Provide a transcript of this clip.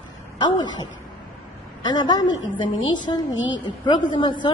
أول حاجة أنا بعمل examination لل proximal.